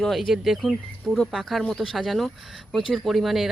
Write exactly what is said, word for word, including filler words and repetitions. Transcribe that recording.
এই যে দেখুন পুরো পাখার মতো সাজানো, প্রচুর পরিমাণে।